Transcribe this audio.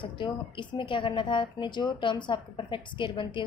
सकते हो। इसमें क्या करना था, अपने जो टर्म्स आपके परफेक्ट स्क्वायर बनती है।